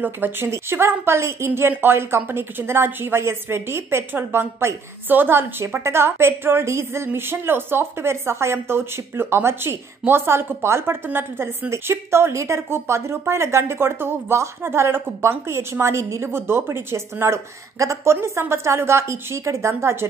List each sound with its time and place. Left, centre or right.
0.0 s speech: right